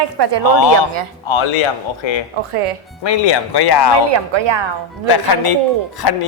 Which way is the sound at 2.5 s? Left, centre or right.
Right.